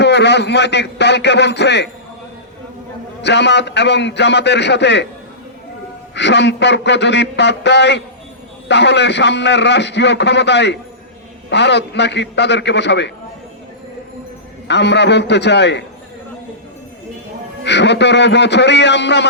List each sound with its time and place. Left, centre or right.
0.0 s a man's voice: left
3.2 s a man's voice: left
6.1 s a man's voice: left
14.7 s a man's voice: left
17.7 s a man's voice: left